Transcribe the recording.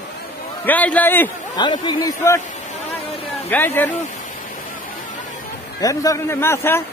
गाइजलाई हाम्रो picnic spot गाइजहरू हेर्नु सक्नुहुन्छ माछा।